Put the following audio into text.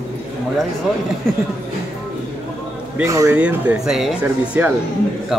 Como ya soy. Bien obediente. Sí. Servicial.